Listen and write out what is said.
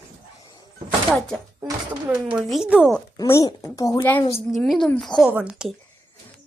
Кстати, у наступному відео ми погуляємо з Демідом в хованки.